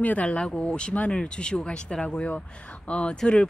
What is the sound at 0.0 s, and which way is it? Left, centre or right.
Speech, left.